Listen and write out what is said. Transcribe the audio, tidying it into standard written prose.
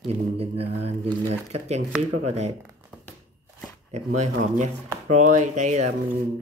Nhìn cách trang trí rất là đẹp, đẹp mê hồn nha. Rồi đây là mình.